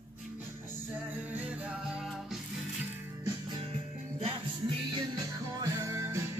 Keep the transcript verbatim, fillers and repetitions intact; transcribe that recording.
I set it up. That's me in the corner.